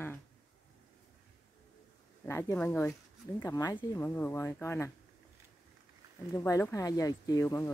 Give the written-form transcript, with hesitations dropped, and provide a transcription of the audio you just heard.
Lại chưa mọi người, đứng cầm máy xíu mọi người coi nè. Em quay lúc 2 giờ chiều mọi người.